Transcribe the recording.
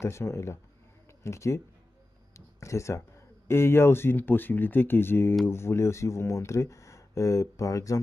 Est là. Ok, c'est ça. Et il y a aussi une possibilité que je voulais aussi vous montrer. Par exemple,